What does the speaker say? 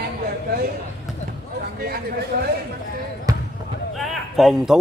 Phòng thủ.